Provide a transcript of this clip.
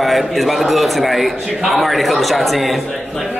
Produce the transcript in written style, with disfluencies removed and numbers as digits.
It's about to go up tonight. I'm already a couple shots in.